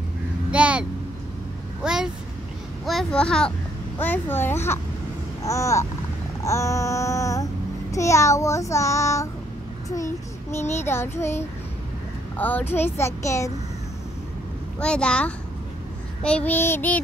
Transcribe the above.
Then wait for 3 hours, 3 minutes or 3 seconds. Wait ah, maybe.